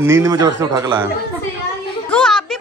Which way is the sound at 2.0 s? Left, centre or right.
Centre.